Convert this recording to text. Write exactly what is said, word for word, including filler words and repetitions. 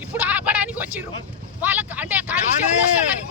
ఇప్పుడు ఆపడానికి వచ్చిర్రు వాళ్ళకి. అంటే కానిస్టేబుల్ వస్తారు.